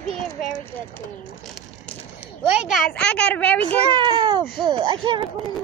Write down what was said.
Be a very good thing. Wait, guys, I got a very good. Crap! I can't record.